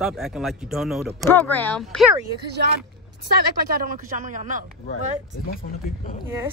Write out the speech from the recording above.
Stop acting like you don't know the program. Period. Because you all stop acting like you all don't know, because you all know you all know. Right. What? Is my phone up here? Yes.